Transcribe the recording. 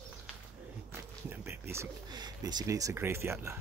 Basically, it's a graveyard lah.